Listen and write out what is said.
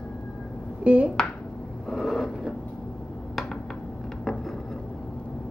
E.